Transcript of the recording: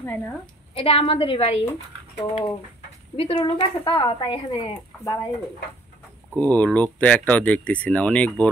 হয় না, এটা আমাদেরই বাড়ি, তো ভিতরে লোক আছে তো তাই এখানে দাঁড়াই রইলাম। কো লোক তো একটাও দেখতেছি না, অনেক বড়।